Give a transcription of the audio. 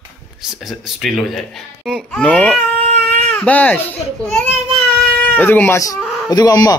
Still हो जाए। No बस। वो देखो मास, वो देखो अम्मा।